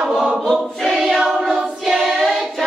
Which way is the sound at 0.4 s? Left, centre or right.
Centre.